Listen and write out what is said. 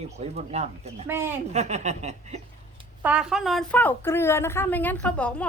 ข่อยหมดน้ำจนน่ะ แม่น ตาเขานอนเฝ้าเกลือนะคะ ไม่งั้นเขาบอกหม้อ